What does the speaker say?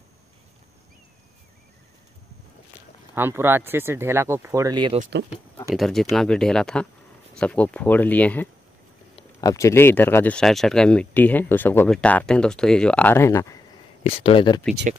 हम पूरा अच्छे से ढेला को फोड़ लिए दोस्तों, इधर जितना भी ढेला था सबको फोड़ लिए हैं। अब चलिए इधर का जो साइड साइड का मिट्टी है वो सबको अभी टारते हैं दोस्तों। ये जो आ रहे हैं ना, इसे थोड़ा इधर पीछे।